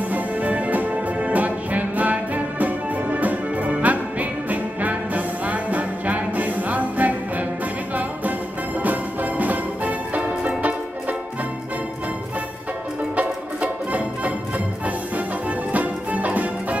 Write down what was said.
What shall I do? I'm feeling kind of like my Chinese laundry. Here we go.